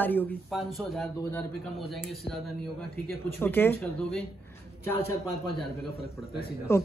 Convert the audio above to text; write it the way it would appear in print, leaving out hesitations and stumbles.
आ रही होगी। 500, 1000, 2000 रुपये कम हो जाएंगे, इससे ज्यादा नहीं होगा, ठीक है। कुछ भी चेंज कर दोगे, 4-4, 5-5 हजार रुपये का फर्क पड़ता है सीधा।